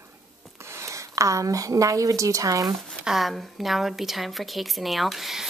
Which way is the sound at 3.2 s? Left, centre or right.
Centre.